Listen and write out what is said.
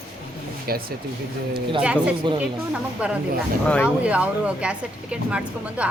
Caste certificate? Caste certificate ನಮಗೆ ಬರೋದಿಲ್ಲ. ನಾವು ಅವರು ಕ್ಯಾಸ್ಟ್ ಸರ್ಟಿಫಿಕೇಟ್ ಮಾಡಿಸ್ಕೊಂಡ್ಬಂದು.